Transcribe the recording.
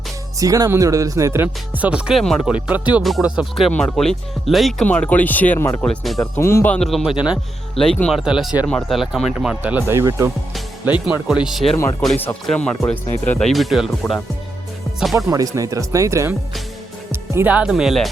ಸಿಗೋಣ ಮುಂದೆ ವಿಡಿಯೋದಲ್ಲಿ ಸ್ನೇಹಿತರೆ. ಸಬ್ಸ್ಕ್ರೈಬ್ ಮಾಡ್ಕೊಳ್ಳಿ, ಪ್ರತಿಯೊಬ್ಬರು ಕೂಡ ಸಬ್ಸ್ಕ್ರೈಬ್ ಮಾಡ್ಕೊಳ್ಳಿ, ಲೈಕ್ ಮಾಡ್ಕೊಳ್ಳಿ, ಶೇರ್ ಮಾಡ್ಕೊಳ್ಳಿ ಸ್ನೇಹಿತರೆ. ತುಂಬ ಅಂದರೆ ತುಂಬ ಜನ ಲೈಕ್ ಮಾಡ್ತಾಯಿಲ್ಲ, ಶೇರ್ ಮಾಡ್ತಾಯಿಲ್ಲ, ಕಮೆಂಟ್ ಮಾಡ್ತಾಯಿಲ್ಲ. ದಯವಿಟ್ಟು ಲೈಕ್ ಮಾಡ್ಕೊಳ್ಳಿ, ಶೇರ್ ಮಾಡ್ಕೊಳ್ಳಿ, ಸಬ್ಸ್ಕ್ರೈಬ್ ಮಾಡ್ಕೊಳ್ಳಿ ಸ್ನೇಹಿತರೆ. ದಯವಿಟ್ಟು ಎಲ್ಲರೂ ಕೂಡ ಸಪೋರ್ಟ್ ಮಾಡಿ ಸ್ನೇಹಿತರೆ. ಸ್ನೇಹಿತರೆ, ಇದಾದ ಮೇಲೆ.